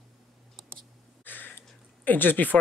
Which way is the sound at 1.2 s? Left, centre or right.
Left.